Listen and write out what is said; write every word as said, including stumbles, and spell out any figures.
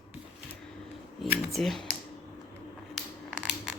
এই যে।